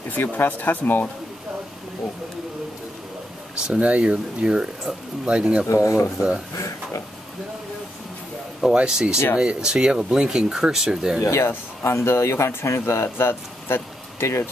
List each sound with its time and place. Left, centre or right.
0.1 s speech: left
3.5 s speech: centre
3.8 s speech: right
5.7 s speech: left
8.6 s speech: centre
11.2 s speech: left